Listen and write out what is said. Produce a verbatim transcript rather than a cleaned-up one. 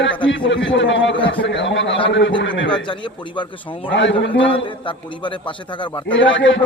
কি প্রতিশোধ আমার কাছ থেকে আমাদের তার বিরুদ্ধে প্রতিবাদ জানিয়ে পরিবারকে সমবেদনা জানাতে, তার পরিবারের পাশে থাকার বার্তা দেওয়ার জন্য।